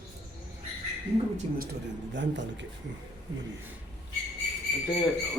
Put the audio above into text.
ఇంకొక చిన్న స్టోరీ ఉంది దాని తాలూకే. మరి అంటే.